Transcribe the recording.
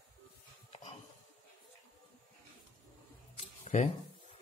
Oke.